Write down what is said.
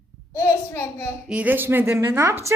İyileşmedi. İyileşmedi mi? Ne yapacağız?